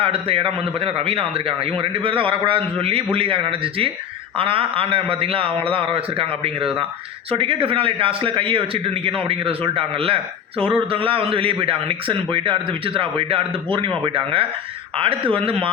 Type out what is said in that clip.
அடுத்த இடம் வந்து பார்த்தீங்கன்னா ரவீனா வந்திருக்காங்க. இவங்க ரெண்டு பேர் தான் வரக்கூடாதுன்னு சொல்லி புள்ளிக்காக நினச்சிச்சு. ஆனால் ஆண்டவன் பார்த்தீங்களா அவங்கள தான் வர வச்சிருக்காங்க அப்படிங்கிறது தான். So ticket finale டாஸ்கில் கையை வச்சுட்டு நிற்கணும் அப்படிங்கிறத சொல்லிட்டாங்கல்ல. ஸோ ஒரு ஒருத்தவங்களா வந்து வெளியே போயிட்டாங்க. நிக்சன் போயிட்டு, அடுத்து விசித்ரா போயிட்டு, அடுத்து பூர்ணிமா போயிட்டாங்க. அடுத்து வந்து